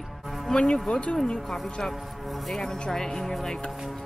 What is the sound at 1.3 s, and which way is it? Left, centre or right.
Speech, centre.